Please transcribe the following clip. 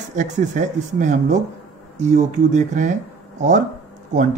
Axis है इसमें हम लोग EOQ देख रहे हैं और क्वांटिटी।